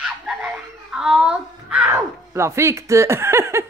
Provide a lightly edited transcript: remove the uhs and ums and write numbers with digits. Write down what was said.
Au! Där fick du.